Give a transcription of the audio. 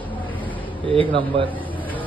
एक नंबर.